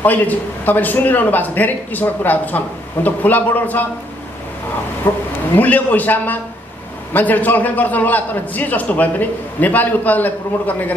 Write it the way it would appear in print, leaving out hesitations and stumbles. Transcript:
अहिले तपाईँले सुनिरहनु भएको छ, धेरै किसिमका कुराहरू छन्। हुन त खुला बोर्डर छ, मूल्यको हिसाबमा मान्छेले चलखेल गर्छन् होला, तर जे जस्तो भए पनि नेपाली उत्पादनलाई प्रमोट गर्ने गरी।